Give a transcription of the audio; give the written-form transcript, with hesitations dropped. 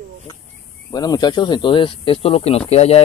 Bueno, muchachos, entonces esto es lo que nos queda ya.